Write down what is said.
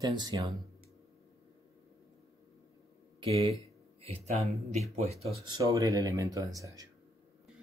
Tensión que están dispuestos sobre el elemento de ensayo.